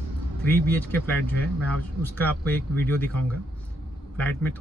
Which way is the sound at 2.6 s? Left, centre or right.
Centre.